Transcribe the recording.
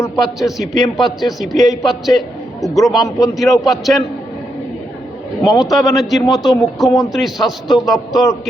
পাচ্ছে, সিপিএম পাচ্ছে, সিপিআই পাচ্ছে, উগ্র বামপন্থীরাও পাচ্ছেন। মমতা ব্যানার্জির মতো মুখ্যমন্ত্রী স্বাস্থ্য দপ্তরকে।